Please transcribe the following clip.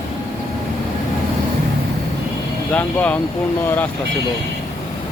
যানবাহনপূর্ণ রাস্তা ছিল।